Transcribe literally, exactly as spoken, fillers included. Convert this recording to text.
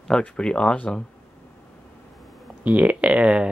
That looks pretty awesome. Yeah.